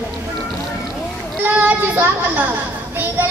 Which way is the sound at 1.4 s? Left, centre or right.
Right.